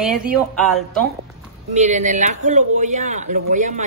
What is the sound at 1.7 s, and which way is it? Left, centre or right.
Speech, right.